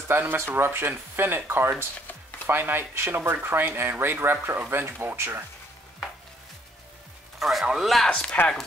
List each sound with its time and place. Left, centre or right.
0.3 s speech: right
7.3 s speech: centre
8.1 s speech: centre